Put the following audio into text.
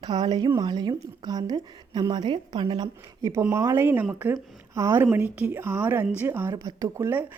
காலையும் மாலையும் உட்கார்ந்து நம்ம அதை பண்ணலாம். இப்போ மாலை நமக்கு 6 மணிக்கு 6:05 6:10க்குள்ளே.